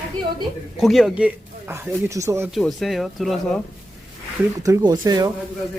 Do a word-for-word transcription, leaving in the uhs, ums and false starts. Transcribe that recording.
여기 어디? 거기 여기. 아, 여기 주소 가지고 오세요. 들어서 들고, 들고 오세요.